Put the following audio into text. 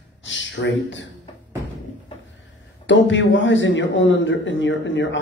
Straight. Don't be wise in your own under in your.